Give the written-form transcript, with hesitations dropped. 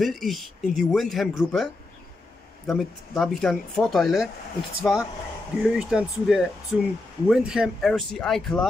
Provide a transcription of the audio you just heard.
Will ich in die Windham-Gruppe, da habe ich dann Vorteile, und zwar gehöre ich dann zum Windham RCI Club.